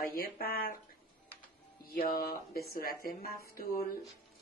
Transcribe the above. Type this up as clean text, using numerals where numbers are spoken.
برق یا به صورت مفتول.